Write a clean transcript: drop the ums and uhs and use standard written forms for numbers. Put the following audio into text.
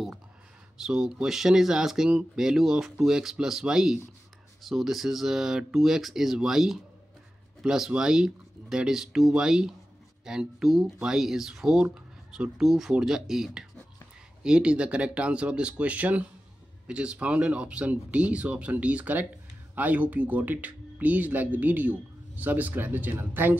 So question is asking value of 2x plus y. So this is 2x is y plus y, that is 2y, and 2y is 4. So 2 4 is 8. 8 is the correct answer of this question, which is found in option D. So option D is correct. I hope you got it. Please like the video, subscribe the channel. Thanks.